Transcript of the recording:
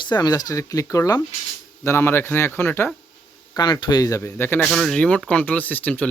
আমি জাস্ট এটা ক্লিক করলাম, দেন আমার এখানে এখন এটা কানেক্ট হয়ে যাবে। দেখেন এখন remote control system চলে।